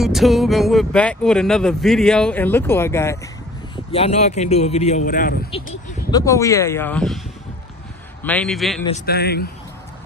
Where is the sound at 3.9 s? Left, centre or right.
Left.